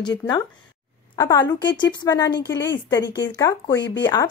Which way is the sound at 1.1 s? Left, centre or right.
Centre.